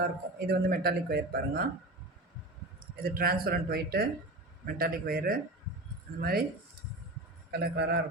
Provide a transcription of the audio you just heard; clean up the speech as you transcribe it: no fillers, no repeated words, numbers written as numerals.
இருக்கும். இது வந்து மெட்டாலிக் ஒயர் பாருங்கள். இது transparent white, metallic wire, அந்த மாதிரி கலர் கலராக இருக்கும்.